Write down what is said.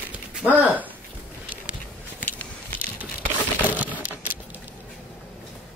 Ma!